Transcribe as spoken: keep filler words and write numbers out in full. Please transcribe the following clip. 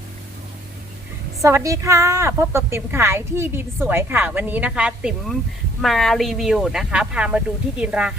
สวัสดีค่ะ พบกับติ๋มขายที่ดินสวยค่ะ วันนี้นะคะ ติ๋มมารีวิวนะคะ พามาดูที่ดินรา